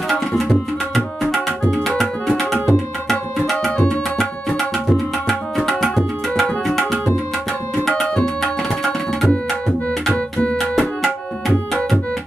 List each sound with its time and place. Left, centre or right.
0.4 s tabla: centre
3.5 s music: centre
4.2 s tabla: centre
8.4 s tabla: centre
10.6 s music: centre